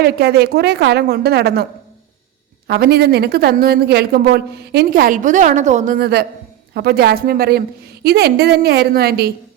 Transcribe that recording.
വെക്കാതെ കുറെ കാലം കൊണ്ടു നടന്നു. അവനിത് നിനക്ക് തന്നു എന്ന് കേൾക്കുമ്പോൾ എനിക്ക് അത്ഭുതമാണ് തോന്നുന്നത്. അപ്പോൾ ജാസ്മിൻ പറയും, ഇത് എന്റെ തന്നെയായിരുന്നു ആൻറ്റി.